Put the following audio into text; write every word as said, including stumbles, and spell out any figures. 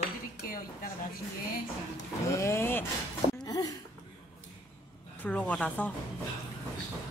넣어드릴게요. 이따가 나중에. 네. 블로거라서.